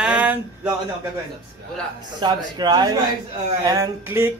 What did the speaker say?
And Ano gagawin? Wala. Subscribe Subscribe, alright. And click.